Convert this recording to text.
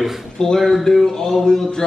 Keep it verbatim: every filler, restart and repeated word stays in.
Polaris all-wheel drive.